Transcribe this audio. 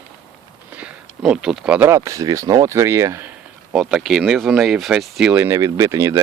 Ну, тут квадрат, звісно, отвір є. От такий низ у неї весь цілий, не відбитий ніде.